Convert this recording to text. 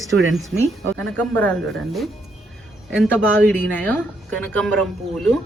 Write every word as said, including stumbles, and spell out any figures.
Students మీ కనకంబరాలు చూడండి ఎంత బాగా ఇడిగినాయో కనకాంబరం పువ్వులు.